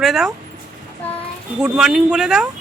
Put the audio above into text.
করে দাও, good morning বলে দাও।